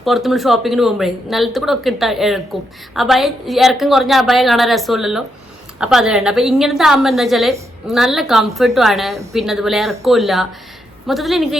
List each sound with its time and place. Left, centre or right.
0.0 s a woman's voice: centre